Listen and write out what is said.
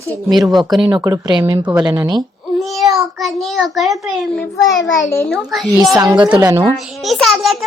మీరు ఒకరినొకడు ప్రేమింపవలెనని మీరు ఒకరిని ఒకరు ప్రేమింపవలెను. ఈ సంగతులను ఈ సంగతి.